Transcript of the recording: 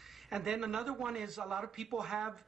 And then another one is a lot of people have